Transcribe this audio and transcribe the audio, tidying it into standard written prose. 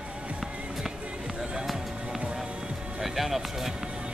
Grab that one. One more round. All right, down, Officer Lane.